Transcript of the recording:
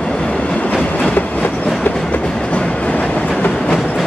(no speech)